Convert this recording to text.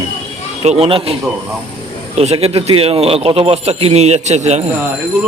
তো ওনাকে বলতে পারবো না। তো সেক্ষেত্রে কত বস্তা কি নিয়ে যাচ্ছে জানেন? না, এগুলো।